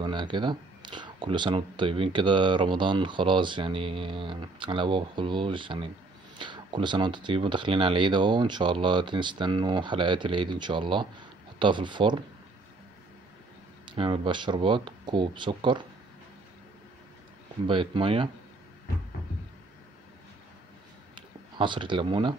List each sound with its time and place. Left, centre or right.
0.0 s speech: centre
13.8 s speech: right
17.6 s speech: right
21.5 s speech: centre